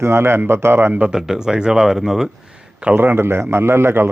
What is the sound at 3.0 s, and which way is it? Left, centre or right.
A man's voice, right.